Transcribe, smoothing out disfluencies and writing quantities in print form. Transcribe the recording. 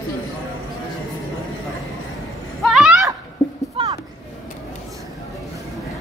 Ah! Fuck!